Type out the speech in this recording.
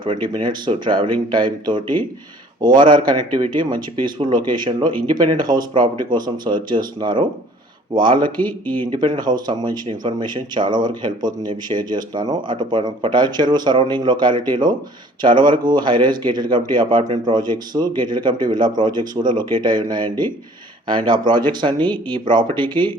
20 minutes travelling time తోటి ORR connectivity, మంచి peaceful లొకేషన్లో independent house property కోసం సర్చ్ చేస్తున్నారు వాళ్ళకి ఈ ఇండిపెండెంట్ హౌస్ సంబంధించిన ఇన్ఫర్మేషన్ చాలా వరకు హెల్ప్ అవుతుందని చెప్పి షేర్ చేస్తున్నాను. అటు పటాన్చెరు సరౌండింగ్ లొకాలిటీలో చాలా వరకు high rise gated community apartment projects, gated community villa projects కూడా లొకేట్ అయి ఉన్నాయండి. అండ్ ఆ ప్రాజెక్ట్స్ అన్నీ ఈ ప్రాపర్టీకి